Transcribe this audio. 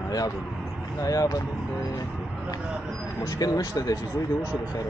نایابه نوم دی. نایابه نوم دی. مشکل نشته دی چې زوی دې وشو د خیره.